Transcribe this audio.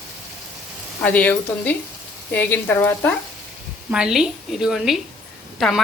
అది ఏగుతుంది. వేగిన తర్వాత మళ్ళీ ఇదిగోండి.